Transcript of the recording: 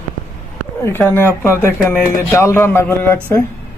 এখানে আপনার দেখেন এই যে ডাল রান্না করে রাখছে।